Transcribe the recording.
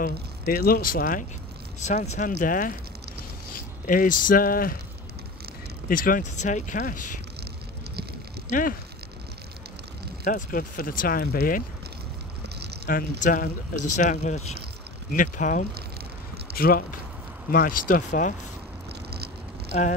It looks like Santander is going to take cash. Yeah, that's good for the time being. And as I say, I'm going to nip home, drop my stuff off.